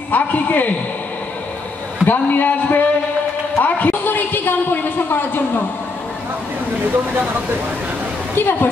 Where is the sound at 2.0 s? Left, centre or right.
Left.